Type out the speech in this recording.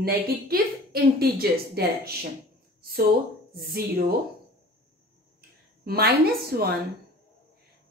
Negative integers direction. So 0, -1,